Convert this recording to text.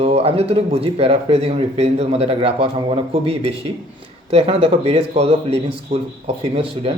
তো আমি যতটুকু বুঝি, প্যারাফ্রেজিং এবং রিফ্রেজিংয়ের মধ্যে একটা গ্রাফ হওয়ার সম্ভাবনা খুবই বেশি। তো এখানে দেখো, various cause of leaving school of female student.